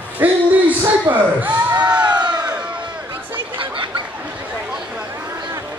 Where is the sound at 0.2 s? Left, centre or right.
Right.